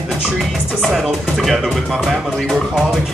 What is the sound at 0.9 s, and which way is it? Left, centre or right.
Speech, centre.